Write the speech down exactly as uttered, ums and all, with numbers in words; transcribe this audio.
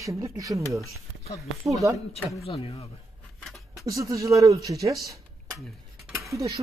Şimdilik düşünmüyoruz. Buradan Kablosu zaten içeri uzanıyor abi. Isıtıcıları ölçeceğiz. Evet. Bir de şu.